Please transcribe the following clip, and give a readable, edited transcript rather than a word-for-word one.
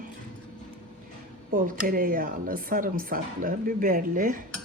Bol tereyağlı, sarımsaklı, biberli.